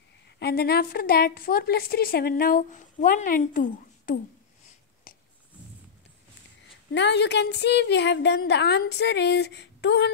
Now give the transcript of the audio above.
And then after that 4 plus 3 7. Now 1 and 2, 2. Now you can see we have done, the answer is 200.